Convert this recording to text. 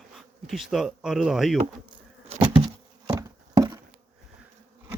İki arı dahi yok.